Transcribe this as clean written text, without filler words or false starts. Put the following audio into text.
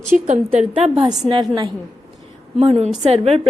कमतरता भासणार नाही. म्हणून सर्व.